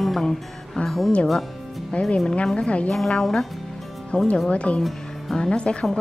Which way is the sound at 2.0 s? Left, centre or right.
Centre.